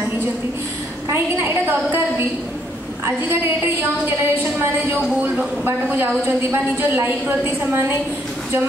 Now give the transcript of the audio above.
ଚାହିଁଛନ୍ତି, କାହିଁକି ନା ଏଇଟା ଦରକାର ବି। ଆଜିକା ଡେଟ୍ରେ ୟଙ୍ଗ ଜେନେରେସନ୍ ମାନେ ଯେଉଁ ଭୁଲ ବାଟକୁ ଯାଉଛନ୍ତି ବା ନିଜ ଲାଇଫ୍ ପ୍ରତି ସେମାନେ ଜମା।